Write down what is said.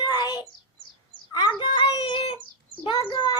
आगवाई ढगवाई.